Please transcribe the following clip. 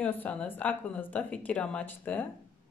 Aklınızda fikir amaçlı.